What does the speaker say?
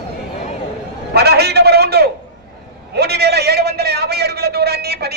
15వ రౌండ్ 3750 అడుగుల దూరాన్ని.